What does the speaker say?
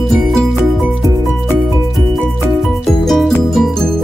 (no speech)